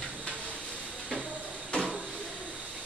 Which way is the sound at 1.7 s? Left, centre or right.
Left.